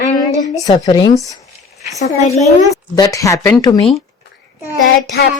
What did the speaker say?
Sufferings sufferings that happen to me. That.